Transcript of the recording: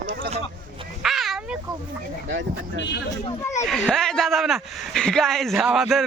আমি কম। এই দাদা না গাইস, আমাদের।